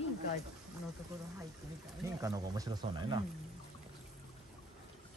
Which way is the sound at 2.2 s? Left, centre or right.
Centre.